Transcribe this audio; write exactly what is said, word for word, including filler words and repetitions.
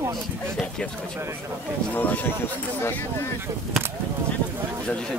Dzisiaj kiepsko ci poszło. No dzisiaj kiepsko strasznie. Ja dzisiaj